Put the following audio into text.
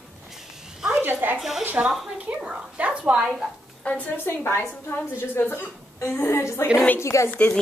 I just accidentally shut off my camera. That's why instead of saying bye sometimes, it just goes, just like gonna make you guys dizzy.